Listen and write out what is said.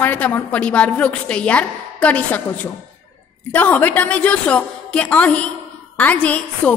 તમારું પરિવાર વૃક્ષ તૈયાર કરી શકો છો. તો હવે તમે જોશો કે અહીં આ જે